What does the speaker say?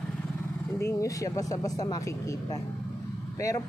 Hindi nyo siya basta-basta makikita. Pero